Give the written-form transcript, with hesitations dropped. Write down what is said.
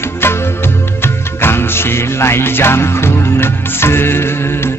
गांसे लाइजामखौनो।